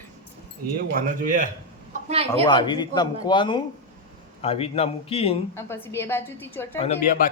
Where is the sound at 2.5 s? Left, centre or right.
Centre.